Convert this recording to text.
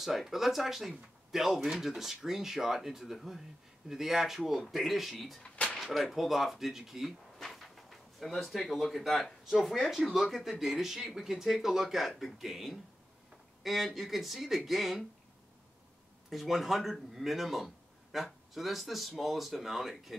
Site. But let's actually delve into the screenshot, into the actual data sheet that I pulled off DigiKey. And let's take a look at that. So if we actually look at the data sheet, we can take a look at the gain. And you can see the gain is 100 minimum. Yeah? So that's the smallest amount it can